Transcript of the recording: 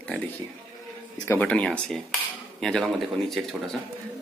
देखिए इसका बटन यहाँ से है, यहाँ जलाऊंगा देखो नीचे एक छोटा सा।